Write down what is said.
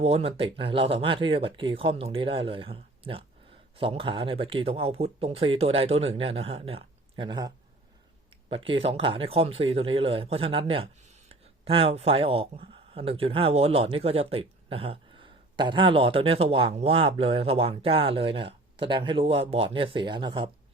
โวลต์มันติดนะเราสามารถที่จะบัดกรีคร่อมตรงนี้ได้เลยฮะเนี่ย สองขาในบัดกรีตรง output ตรง C ตัวใดตัวหนึ่งเนี่ยนะฮะเนี่ยเห็นนะฮะ บัดกรีสองขาในคร่อม C ตัวนี้เลย เพราะฉะนั้นเนี่ย ถ้าไฟออก 1.5 โวลต์หลอดนี้ก็จะติดนะฮะ แต่ถ้าหลอดตัวนี้สว่างวาบเลย สว่างจ้าเลยเนี่ย แสดงให้รู้ว่าบอร์ดเนี่ยเสียนะครับ